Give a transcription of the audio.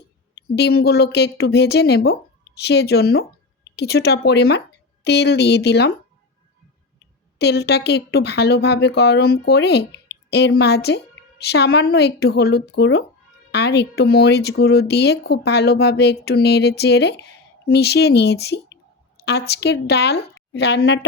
ডিমগুলোকে একটু ভেজে নেব, সেজন্য কিছুটা পরিমাণ তেল দিয়ে দিলাম। তেলটাকে একটু ভালোভাবে গরম করে এর মাঝে সামান্য একটু হলুদ গুঁড়ো আর একটু মরিচ গুঁড়ো দিয়ে খুব ভালোভাবে একটু নেড়ে চেড়ে মিশিয়ে নিয়েছি। আজকের ডাল রান্নাটা।